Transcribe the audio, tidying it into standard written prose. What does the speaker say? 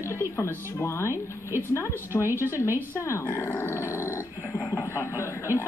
Sympathy from a swine? It's not as strange as it may sound. In